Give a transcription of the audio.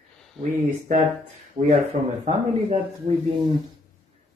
We are from a family that we've been.